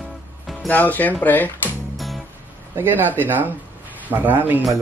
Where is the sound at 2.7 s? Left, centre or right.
Right.